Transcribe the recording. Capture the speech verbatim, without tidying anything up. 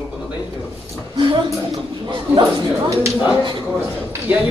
Руку надо. А? Я не